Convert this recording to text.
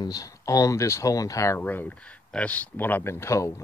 On this whole entire road. That's what I've been told.